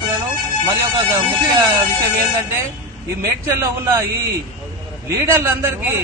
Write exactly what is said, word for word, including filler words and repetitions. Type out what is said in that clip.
మరి ఒక ముఖ్య విషయం ఏంటంటే, ఈ మేడ్చల్లో ఉన్న ఈ లీడర్లందరికీ.